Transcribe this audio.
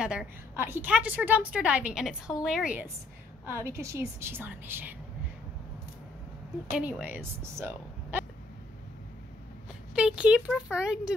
Other. He catches her dumpster diving, and it's hilarious because she's on a mission. Anyways, so they keep referring to